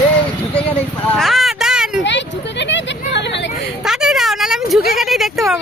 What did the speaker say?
হ্যাঁ, দেন। তাড়াতাড়ি দাও, নাহলে আমি ঝুঁকে কেটেই দেখতে পাবো।